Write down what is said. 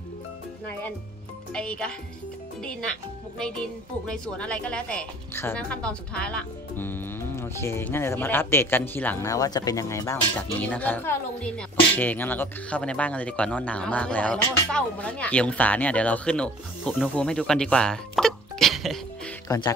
ในอันไอ้กะดินอะปลูกในดินปลูกในสวนอะไรก็แล้วแต่ ครับ นั่นขั้นตอนสุดท้ายละ โอเค งั้นเดี๋ยวเรามาอัปเดตกันทีหลังนะว่าจะเป็นยังไงบ้างหลังจากนี้นะครับ เริ่มเข้าลงดินเนี่ย โอเค งั้นเราก็เข้าไปในบ้านกันเลยดีกว่าเนอะหนาวมากแล้ว ไม่ไหวเศร้าหมดแล้วเนี่ย กี่องศาเนี่ยเดี๋ยวเราขึ้นอุณหภูมิให้ดูกันดีกว่า ก่อนจาก